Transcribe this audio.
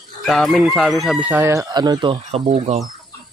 Sa amin sa Bisaya, ano ito, Kabugaw.